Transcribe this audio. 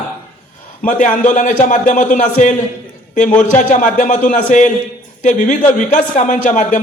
मग ते आंदोलनाच्या माध्यमातून असेल, ते मोर्चाच्या माध्यमातून असेल, ते विविध विकास कामांच्या माध्यमातून.